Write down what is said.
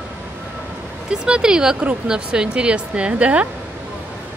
Ты смотри вокруг на все интересное, да?